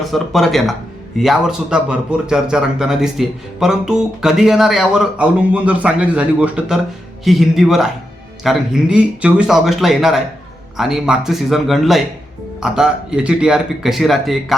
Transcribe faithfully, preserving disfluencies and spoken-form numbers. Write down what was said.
Sir परत येणार, यावर सुद्धा भरपूर चर्चा रंगताना दिसते. परंतु कधी येणार यावर अवलंबून जर सांगायची झाली गोष्ट तर ही हिंदीवर आहे, कारण हिंदी चोवीस ऑगस्टला येणार आहे आणि मागचं सीझन गणलं आहे. आता याची T R P कशी राहते, काय?